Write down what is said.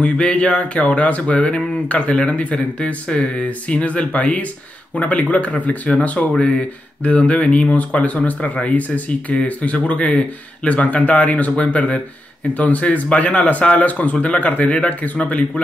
Muy bella, que ahora se puede ver en cartelera en diferentes cines del país. Una película que reflexiona sobre de dónde venimos, cuáles son nuestras raíces y que estoy seguro que les va a encantar y no se pueden perder. Entonces vayan a las salas, consulten la cartelera, que es una película.